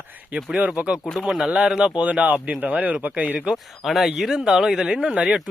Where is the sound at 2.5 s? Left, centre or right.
Right.